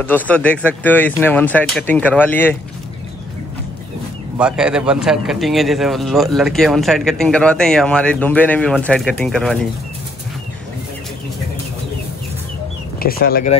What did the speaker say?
दोस्तों देख सकते हो इसने one side cutting करवा ली है, बाकायदे one side cutting है। जैसे लड़के one side cutting करवाते हैं, ये हमारे दुम्बे ने भी one side cutting करवा ली है। कैसा लग रहा है?